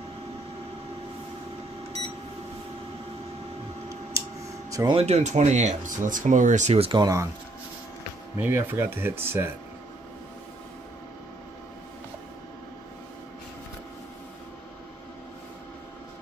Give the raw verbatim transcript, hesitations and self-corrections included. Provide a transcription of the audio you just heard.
So we're only doing twenty amps. So let's come over and see what's going on. Maybe I forgot to hit set.